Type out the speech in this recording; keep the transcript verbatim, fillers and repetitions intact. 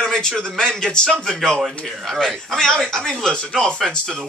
Make sure the men get something going here. I Right. mean, I mean, I mean, I mean, listen. No offense to the